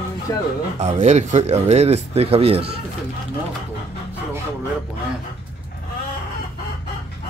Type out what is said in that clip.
A ver, Javier. Este es el mosto, se lo vamos a volver a poner.